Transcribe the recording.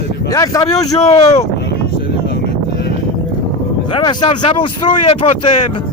Jak tam, Józiu? Zaraz tam zamustruję potem.